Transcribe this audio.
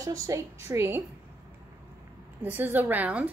Shaped tree. This is a round.